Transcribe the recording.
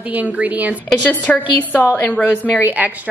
The ingredients, it's just turkey, salt, and rosemary extract.